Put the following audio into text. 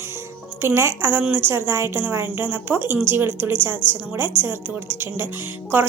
പിന്നെ അതൊന്ന് ചെറുതായിട്ടൊന്ന് വഴണ്ട് വന്നപ്പോൾ ഇഞ്ചി വെളുത്തുള്ളി ചതച്ചതും കൂടെ ചേർത്ത് കൊടുത്തിട്ടുണ്ട്.